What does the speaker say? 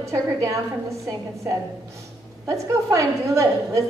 Took her down from the sink and said, "Let's go find Dula and Liz.